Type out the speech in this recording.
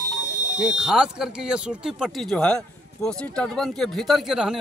कि खास करके ये सुरती पट्टी जो है कोसी तटबंध के भीतर के रहने।